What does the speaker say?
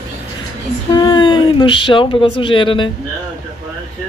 Ai, no chão pegou sujeira, né? Não, tô falando.